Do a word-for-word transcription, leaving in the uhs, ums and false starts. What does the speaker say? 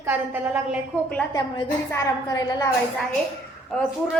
कारण त्याला लागलाय खोकला, त्यामुळे घरीच आराम करायला लावायचा आहे. अ, पूर्ण.